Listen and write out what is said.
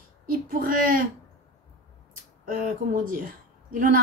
Il pourrait, comment dire, il en a